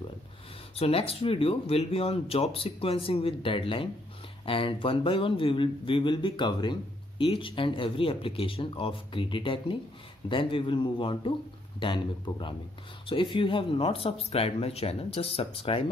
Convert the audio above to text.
Well. So next video will be on job sequencing with deadline, and one by one we will be covering each and every application of greedy technique. Then we will move on to dynamic programming. So if you have not subscribed my channel, just subscribe.